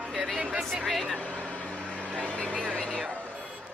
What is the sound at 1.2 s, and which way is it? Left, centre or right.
Vehicle, left.